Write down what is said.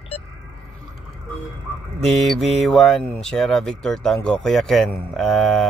DV1 Sierra Victor Tango, Kuya Ken.